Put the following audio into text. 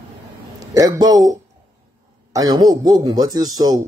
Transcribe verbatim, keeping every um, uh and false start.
Ẹ gbọ́ o, àyànmọ́ ògbóògùn bọ́ ti ń sọ o.